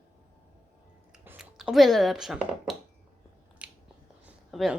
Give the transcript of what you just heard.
O wiele lepsze. A więc.